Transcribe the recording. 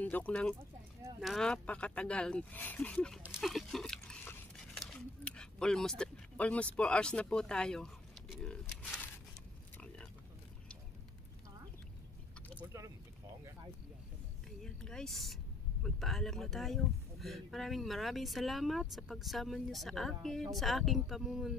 Bundok ng napakatagal. Almost 4 hours na po tayo. Ayan. Ayan guys, magpaalam na tayo. Maraming maraming salamat sa pagsama niyo sa akin, sa aking pamumunta.